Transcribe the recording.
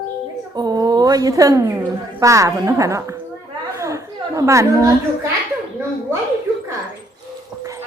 โอ้ยอยู่เทิงป่าพุ่นเนาะค่ะเนาะมาบ้านหมู่ Non ha giocato, non vuole giocare.